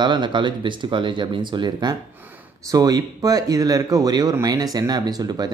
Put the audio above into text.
அந்த college best college அப்படின்னு சொல்லியிருக்கேன். ஸோ இப்போ இதில் இருக்க ஒரே ஒரு மைனஸ் என்ன அப்படின்னு சொல்லிட்டு பார்த்தீங்கன்னா,